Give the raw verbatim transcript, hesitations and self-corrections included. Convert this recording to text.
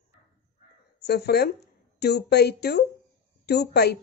So from two pi to two pi.